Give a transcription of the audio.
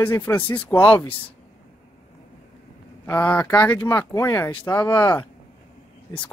Em Francisco Alves. A carga de maconha estava escondida.